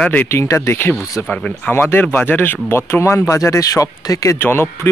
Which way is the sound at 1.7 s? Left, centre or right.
Left.